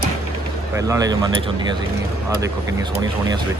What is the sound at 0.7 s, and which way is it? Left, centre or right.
Speech, centre.